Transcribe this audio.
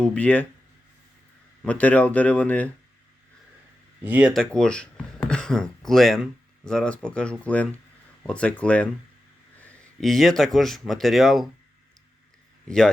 Є матеріал деревини. Є також клен. Зараз покажу клен. Оце клен. І є також матеріал.